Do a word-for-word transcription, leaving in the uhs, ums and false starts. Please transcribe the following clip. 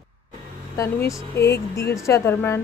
तन्वीश एक दीडच्या दरम्यान.